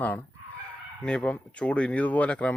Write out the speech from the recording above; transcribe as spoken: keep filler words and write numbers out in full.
ആണ്. ഇനിയിപ്പം ചൂട് ഇനി ഇതുപോലെ ക്രമ.